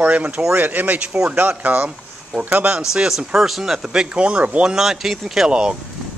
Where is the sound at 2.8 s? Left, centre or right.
Centre.